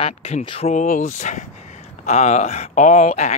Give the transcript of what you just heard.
That controls all